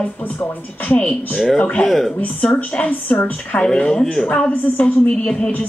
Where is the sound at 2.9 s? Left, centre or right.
Left.